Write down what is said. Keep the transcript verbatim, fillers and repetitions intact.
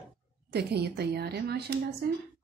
देखें ये तैयार है माशाल्लाह से।